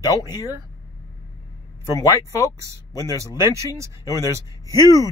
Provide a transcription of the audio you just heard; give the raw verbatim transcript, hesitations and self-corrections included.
Don't hear from white folks when there's lynchings and when there's huge